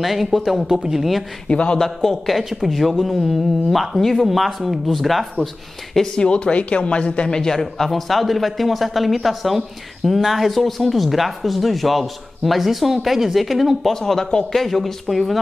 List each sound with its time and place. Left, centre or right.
0.0 s speech: centre
1.5 s speech: left
1.8 s a man's voice: centre
6.1 s speech: left
7.2 s a man's voice: left
7.6 s speech: centre
13.9 s a man's voice: centre